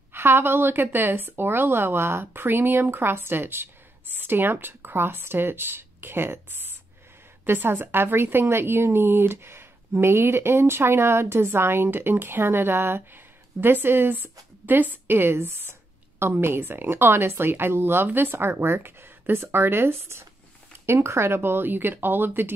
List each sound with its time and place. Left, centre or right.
0.1 s a woman's voice: right